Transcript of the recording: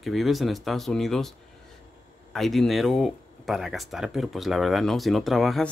Que vives en Estados Unidos hay dinero para gastar, pero pues la verdad no, si no trabajas.